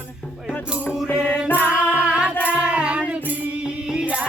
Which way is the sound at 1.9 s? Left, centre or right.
Right.